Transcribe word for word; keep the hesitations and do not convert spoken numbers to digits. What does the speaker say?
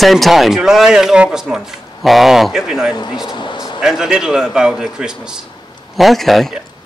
Same time. July and August month. Oh, Every night in these two months. And a little about uh, Christmas. okay. Yeah.